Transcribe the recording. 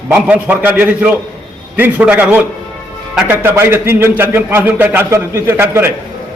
বামফ্রন্ট সরকার এসেছিল 300 টাকা রোজ, এক একটা বাড়িতে তিনজন চারজন পাঁচজন কাজ করে, কাজ করে।